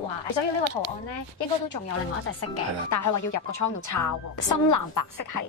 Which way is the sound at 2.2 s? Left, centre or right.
Left.